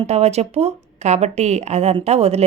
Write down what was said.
ఉంటావా చెప్పు? కాబట్టి అదంతా వదిలే.